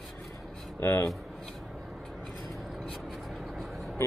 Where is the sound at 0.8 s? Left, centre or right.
Left.